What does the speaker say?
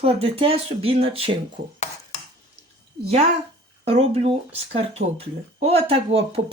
Кладете собі начинку. Я роблю з картоплею. Отак.